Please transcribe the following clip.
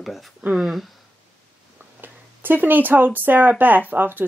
Beth. Tiffany told Sarah Beth after